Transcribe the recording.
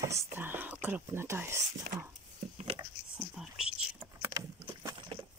Okropne to jest. O, zobaczcie.